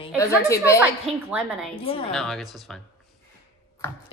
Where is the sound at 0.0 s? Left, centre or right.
Centre.